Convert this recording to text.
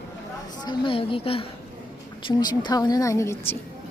설마 여기가 중심 타운은 아니겠지?